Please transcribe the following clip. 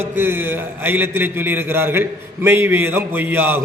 அகிலத்திலே சொல்லியிருக்கிறார்கள், மெய்வேதம் பொய்யாகும்.